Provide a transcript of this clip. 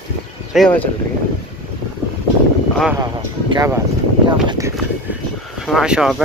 सही हवा चल रही है। हाँ हाँ हाँ, क्या बात है, क्या बात है। वहाँ शॉप है।